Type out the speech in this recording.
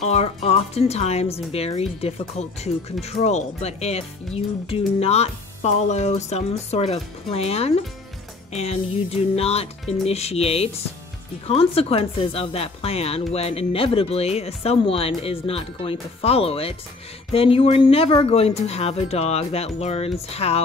are oftentimes very difficult to control. But if you do not follow some sort of plan and you do not initiate the consequences of that plan when inevitably someone is not going to follow it, then you are never going to have a dog that learns how